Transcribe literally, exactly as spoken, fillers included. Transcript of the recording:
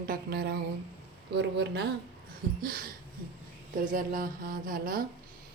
टाकणार आहोत, बरोबर ना? तर चला, हा झाला.